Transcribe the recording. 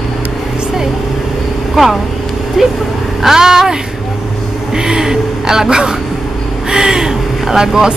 Não sei. Qual? Tipo. Ah! Ela gosta.